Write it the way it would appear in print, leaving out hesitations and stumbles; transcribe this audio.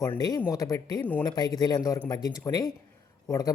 మూత పెట్టి నూనె పైకి తేలేంత వరకు మగ్గించుకొని.